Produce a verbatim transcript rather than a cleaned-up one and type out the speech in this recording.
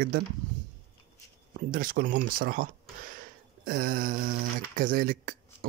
جدا، الدرس كله مهم الصراحة. آه كذلك.